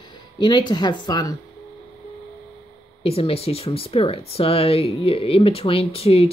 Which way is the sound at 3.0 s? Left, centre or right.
Left.